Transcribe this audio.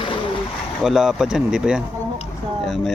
Wala pa dyan, hindi pa yan. Kaya maya.